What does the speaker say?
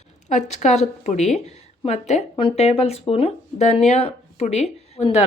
ಅಚ್ಚ ಖಾರದ ಪುಡಿ ಮತ್ತು 1 ಟೇಬಲ್ ಸ್ಪೂನು ಧನಿಯಾ ಪುಡಿ, ಒಂದು.